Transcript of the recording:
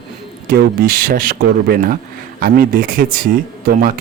কেউ বিশ্বাস করবে না। আমি দেখেছি তোমাকে।